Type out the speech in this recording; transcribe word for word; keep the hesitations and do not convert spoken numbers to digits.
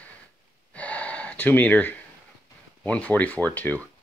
Two meter, one forty-four two.